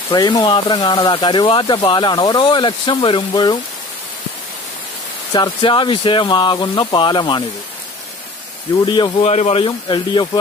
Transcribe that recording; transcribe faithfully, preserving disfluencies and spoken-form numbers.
Frame മാത്രം കാണാതെ കരുവാറ്റ പാലാണ്. ഓരോ ഇലക്ഷൻ വരുമ്പോഴും ചർച്ചാ വിഷയമാകുന്ന പാലമാണിത്. യു ഡി എഫുകാർ പറയും, L D F.